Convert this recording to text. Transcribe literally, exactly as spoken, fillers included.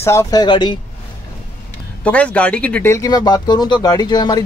साफ है गाड़ी। तो गाइस गाड़ी की डिटेल की मैं बात करूं तो गाड़ी जो है हमारी।